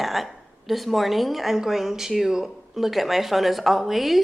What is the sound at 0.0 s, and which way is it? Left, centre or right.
A woman's voice, centre.